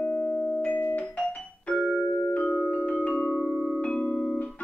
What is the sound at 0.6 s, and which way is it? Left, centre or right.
Music, left.